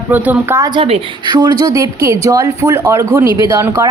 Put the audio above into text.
প্রথম কাজ হবে সূর্যদেবকে জল, ফুল, অর্ঘ্য নিবেদন করা।